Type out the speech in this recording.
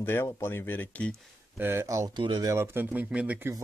Dela, podem ver aqui a altura dela, portanto uma encomenda que